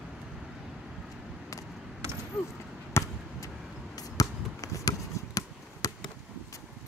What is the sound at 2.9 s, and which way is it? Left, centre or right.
Basketball bounce, left.